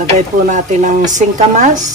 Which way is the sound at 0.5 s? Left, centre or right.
Right.